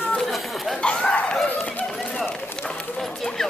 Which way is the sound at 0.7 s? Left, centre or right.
Centre.